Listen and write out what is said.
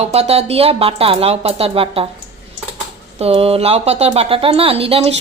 লাউ পাতা দিয়া বাটা, লাউ পাতার বাটা। তো লাউ পাতার বাটাটা না নিরামিষ।